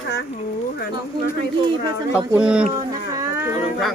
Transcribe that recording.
หมูหันมาให้พวกเรา ขอบคุณ นะคะ